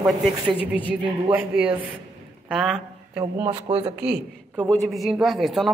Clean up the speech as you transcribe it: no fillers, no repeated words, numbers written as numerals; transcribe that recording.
Vai ter que ser dividido em duas vezes, tá? Tem algumas coisas aqui que eu vou dividir em duas vezes. Então, nós